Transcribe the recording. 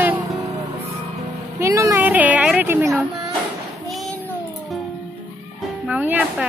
Minum airnya diminum. Minum. Maunya apa?